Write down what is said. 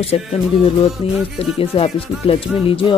Set करने की ज़रूरत नहीं है, इस तरीके से आप इसकी क्लच में लीजिए।